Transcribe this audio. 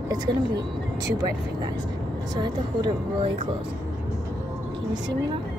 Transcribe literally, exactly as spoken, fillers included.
It's gonna be too bright for you guys, so I have to hold it really close. Can you see me now?